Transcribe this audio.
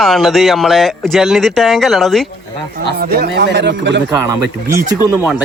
കാണുന്നത് നമ്മളെ ജലനിധി ടാങ്ക് അല്ലടത്. ഇവിടുന്ന് കാണാൻ പറ്റും. ബീച്ചിക്കൊന്നും പോണ്ട.